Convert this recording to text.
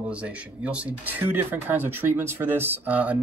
You'll see two different kinds of treatments for this. A